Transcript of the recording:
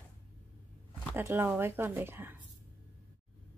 ตัดรอไว้ก่อนเลยค่ะ